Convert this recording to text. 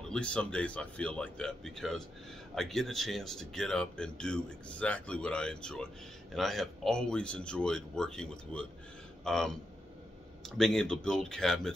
At least some days I feel like that because I get a chance to get up and do exactly what I enjoy. And I have always enjoyed working with wood. Being able to build cabinets.